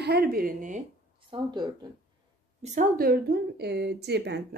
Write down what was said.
Hər birini misal 4-ün. Misal 4-ün C bəndinə.